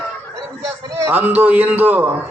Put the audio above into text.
ಅಂದು ಇಂದು.